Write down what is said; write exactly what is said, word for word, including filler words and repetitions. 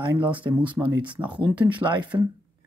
Einlass, den muss man jetzt nach unten schleifen.